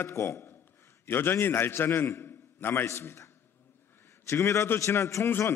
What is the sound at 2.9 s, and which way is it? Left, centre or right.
A man's voice, left.